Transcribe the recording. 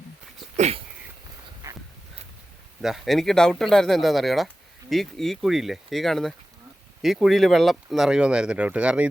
ഇതാ എനിക്ക് ഡൗട്ട് ഉണ്ടായിരുന്നത് എന്താണെന്നറിയോടാ, ഈ കുഴിയില്ലേ, ഈ കാണുന്ന ഈ കുഴിയിൽ വെള്ളം നിറയുമെന്നായിരുന്നു ഡൗട്ട്. കാരണം.